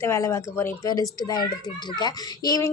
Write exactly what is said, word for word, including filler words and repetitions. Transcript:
வேலை பார்க்க போகிறேன். இப்போ ரெஸ்ட்டு தான் எடுத்துகிட்டு இருக்கேன். ஈவினிங்.